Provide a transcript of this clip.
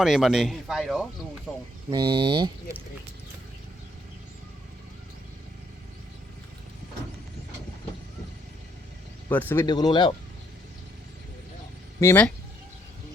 นี่บัดนี้ มีไฟเหรอ ดูทรง มี เงียบกริบ เปิดสวิตช์ดูก็รู้แล้ว มีไหม?